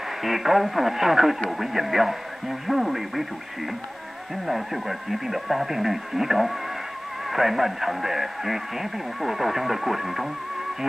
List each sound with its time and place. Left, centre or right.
0.2 s speech: centre
4.5 s speech: centre